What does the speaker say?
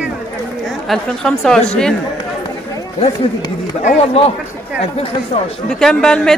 2025. رسمة الجديدة، آه والله 2025. بكام بقى المتر؟